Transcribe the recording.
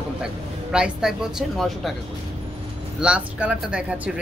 এরকম থাকবে। প্রাইস থাকবে হচ্ছে 900 টাকা করে। লাস্ট কালারটা দেখাচ্ছি।